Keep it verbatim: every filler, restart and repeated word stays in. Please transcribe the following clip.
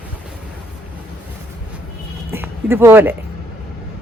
ഇതുപോലെ.